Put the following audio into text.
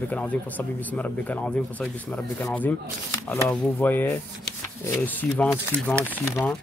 Alors vous voyez, suivant, suivant, suivant.